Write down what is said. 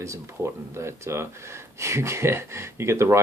It is important that you get the right.